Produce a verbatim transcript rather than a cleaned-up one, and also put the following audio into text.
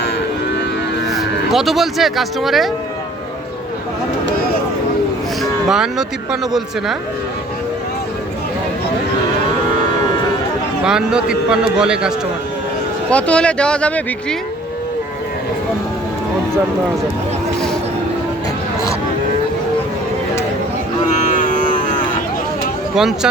কত বলছে কাস্টমারে? বাহান্ন তিপ্পান্ন বলছে না? বাহান্ন তিপ্পান্ন বলে কাস্টমার। কত হলে দেওয়া যাবে বিক্রি? পঞ্চান্ন হাজার। পঞ্চান্ন।